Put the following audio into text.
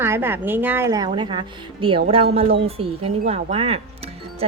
ไม้แบบง่าย ๆแล้วนะคะ เดี๋ยวเรามาลงสีกันดีกว่าว่า จะ